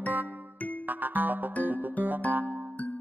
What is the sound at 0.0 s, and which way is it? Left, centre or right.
Music, right.